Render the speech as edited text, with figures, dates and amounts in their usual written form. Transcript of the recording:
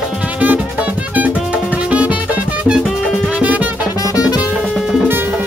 (no speech)